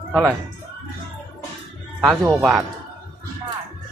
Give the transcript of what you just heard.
เท่าไหร่36 บาท